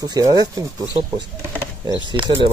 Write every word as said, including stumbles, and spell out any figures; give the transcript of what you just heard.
Suciedad esto, incluso pues eh, sí se le va.